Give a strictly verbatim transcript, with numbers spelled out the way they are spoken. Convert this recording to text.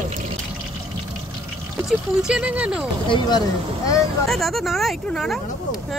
লুচি ফুলছে না কেন? এইবারে দাদা নাড়া, একটু নাড়া। হ্যাঁ।